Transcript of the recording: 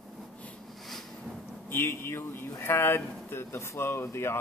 You had the flow of the